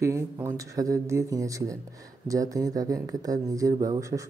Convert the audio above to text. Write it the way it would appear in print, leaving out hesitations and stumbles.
50,000 দিয়ে কিনেছিলেন, যা তিনি তাকে তার নিজের ব্যবসা।